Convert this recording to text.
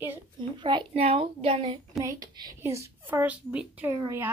Is right now gonna make his first Victory.